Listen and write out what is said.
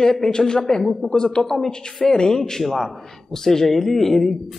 De repente ele já pergunta uma coisa totalmente diferente lá. Ou seja, ele